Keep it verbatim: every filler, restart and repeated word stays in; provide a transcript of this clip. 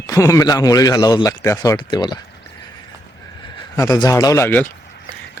मम्मीला आंघोळी घालावंच लागते असं वाटते मला. आता झाडावं लागेल.